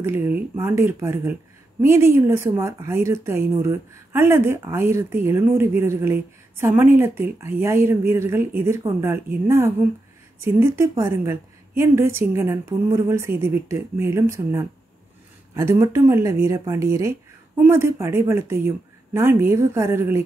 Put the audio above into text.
தாக்குதல்களில் மாண்டிருப்பார்கள். மீதியுள்ள சுமார் 1500 அல்லது 1700 வீரர்களை சமநிலத்தில் 5000 வீரர்கள் எதிர்கொண்டால் என்ன ஆகும்? சிந்தித்து பாருங்கள் என்று சிங்கண்ணன் புன்முறுவல் செய்துவிட்டு மேலும் சொன்னான். அது மட்டுமல்ல வீரபாண்டியரே, உமது படைபலத்தையும் நான் வேவுக்காரர்களை